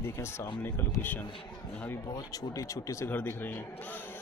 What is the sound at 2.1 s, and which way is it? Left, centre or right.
Speech, left.